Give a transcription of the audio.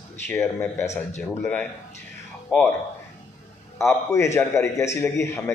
Share में पैसा ज़रूर लगाएं। और आपको यह जानकारी कैसी लगी हमें।